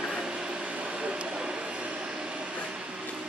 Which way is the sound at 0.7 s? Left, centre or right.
Right.